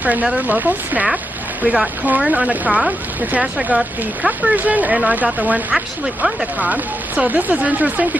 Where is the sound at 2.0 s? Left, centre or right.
Right.